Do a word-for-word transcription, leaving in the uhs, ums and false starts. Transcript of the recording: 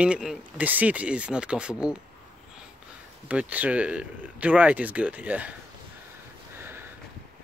Mean, the seat is not comfortable, but uh, the ride is good, yeah.